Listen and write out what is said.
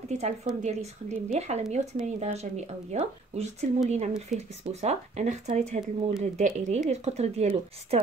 بديت على الفرن ديالي يسخن لي مليح على 180 درجه مئوية، وجدت ال moule اللي نعمل فيه البسبوسه. أنا اختاريت هذا ال moule الدائري اللي القطر ديالو.